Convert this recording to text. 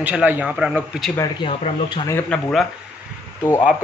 इंशाल्लाह यहाँ पर हम लोग पीछे बैठ के यहाँ पर हम लोग छानेंगे अपना बूरा। तो आपको।